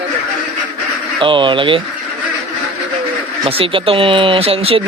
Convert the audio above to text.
Oh, lagi. Masika tong sunshade.